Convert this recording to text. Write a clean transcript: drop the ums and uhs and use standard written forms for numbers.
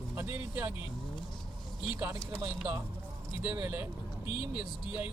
ಅದೇ ರೀತಿಯಾಗಿ ಈ ಕಾರ್ಯಕ್ರಮದಿಂದ ಇದೇ ವೇಳೆ ಟೀಮ್ SDI.